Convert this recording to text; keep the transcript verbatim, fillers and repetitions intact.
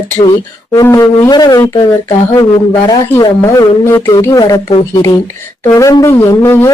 உன்னை உயர வைப்பதற்காக உன் வராகி அம்மா உன்னை தேடி வரப்போகிறேன். தொடர்ந்து என்னையே.